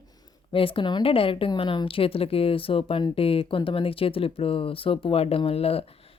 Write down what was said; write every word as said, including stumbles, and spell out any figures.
వేసుకున్నామంటే డైరెక్ట్గా మనం చేతులకి సోప్ అంటే, కొంతమందికి చేతులు ఇప్పుడు సోపు వాడడం వల్ల.